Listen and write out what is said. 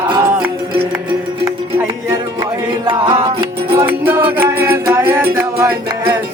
আছে। গাইয়ের মহিলা অন্য গায়ে যায় দেওয়াই।